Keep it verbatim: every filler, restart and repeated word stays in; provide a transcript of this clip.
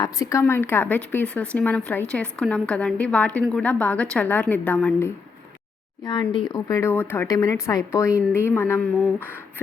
Capsicum and cabbage పీసెస్ని మనం fry చేసుకున్నాం కదండి, వాటిని కూడా బాగా చల్లారనిద్దామండి. యా అండి, ఇప్పుడు థర్టీ మినిట్స్ అయిపోయింది. మనము.